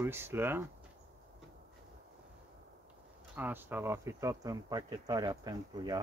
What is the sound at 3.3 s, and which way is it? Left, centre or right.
Speech, centre.